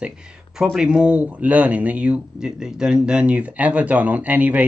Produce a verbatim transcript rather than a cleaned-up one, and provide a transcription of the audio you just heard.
Probably more learning that you than, than you've ever done on any radio.